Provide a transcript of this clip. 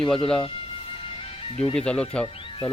बाजूला ड्युटी चालू.